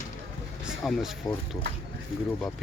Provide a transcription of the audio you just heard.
Z Amersfoortu gruba.